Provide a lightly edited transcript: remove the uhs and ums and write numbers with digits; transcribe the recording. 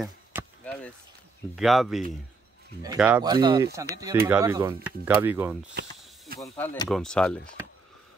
Gaby. Gaby. Sí, Gaby González. González.